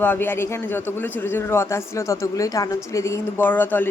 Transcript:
হবে। আর এখানে যতগুলো ছোটো ছোটো রথ আসছিলো ততগুলোই টান হচ্ছিলো। এদিকে কিন্তু বড় রথ।